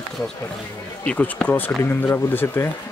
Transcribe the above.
Cross cutting, ये कुछ cross cutting के अंदर आपको दे सकते हैं।